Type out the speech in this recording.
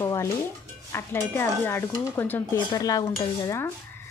అట్లయితే అవి అడుగు కొంచెం పేపర్ లాగా ఉంటుంది కదా.